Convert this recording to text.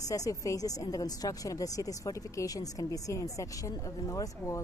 Successive phases in the construction of the city's fortifications can be seen in section of the north wall.